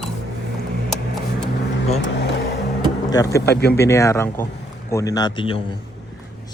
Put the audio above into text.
Oh, 35 yung binayaran ko. Kunin natin yung